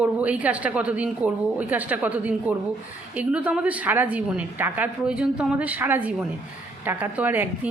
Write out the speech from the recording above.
করব, এই কাজটা কতদিন করব, ওই কাজটা কতদিন করব, এগুলো তো আমাদের সারা জীবনের। টাকার প্রয়োজন তো আমাদের সারা জীবনের। টাকা তো আর একদিন।